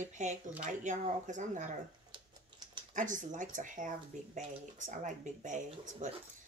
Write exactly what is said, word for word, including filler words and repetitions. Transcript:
Pack light, y'all, because I'm not a, I just like to have big bags. I like big bags, but